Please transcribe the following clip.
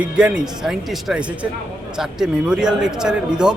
বিজ্ঞানী সায়েন্টিস্টরা এসেছেন, 4টে মেমোরিয়াল লেকচারের বিদগ্ধ।